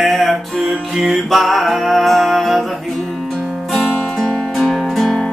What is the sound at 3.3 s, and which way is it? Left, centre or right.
Guitar, centre.